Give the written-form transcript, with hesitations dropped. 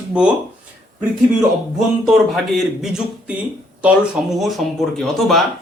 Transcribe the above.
শিখব পৃথিবীর অভ্যন্তর ভাগের বিযুক্তি তল সমূহ সম্পর্কে, অথবা